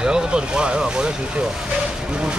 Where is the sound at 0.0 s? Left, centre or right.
Right.